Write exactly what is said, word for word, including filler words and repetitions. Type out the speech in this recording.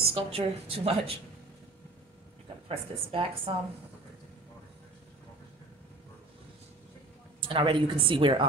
sculpture too much. I gotta press this back some. And already you can see where, um,